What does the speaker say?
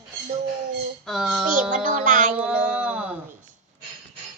ดู อ๋อ ปีกมโนราอยู่เลย